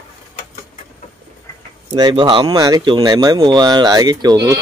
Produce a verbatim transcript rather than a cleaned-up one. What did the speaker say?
Đây bữa hổm cái chuồng này mới mua lại cái chuồng của.